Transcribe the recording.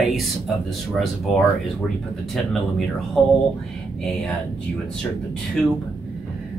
Base of this reservoir is where you put the 10 millimeter hole and you insert the tube.